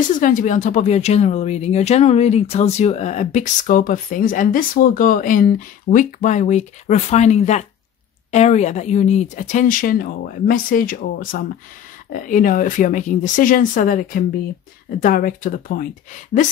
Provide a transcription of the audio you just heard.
This is going to be on top of your general reading. Your general reading tells you a big scope of things, and this will go in week by week, refining that area that you need attention or a message or some, if you're making decisions, so that it can be direct to the point. This